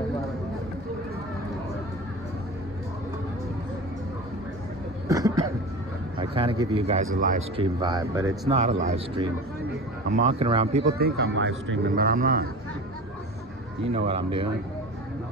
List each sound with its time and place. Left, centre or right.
5.0 s a sound: centre
6.1 s a man's voice: centre
8.5 s a man's voice: right
11.0 s speech: right
11.9 s speech: right
13.9 s a man's voice: centre